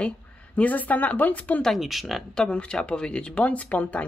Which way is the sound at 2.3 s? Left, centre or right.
Centre.